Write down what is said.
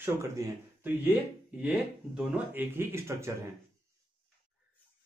Show कर दिए हैं। तो ये दोनों एक ही स्ट्रक्चर हैं।